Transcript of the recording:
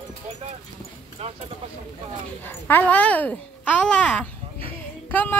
Hello! Hola! Come.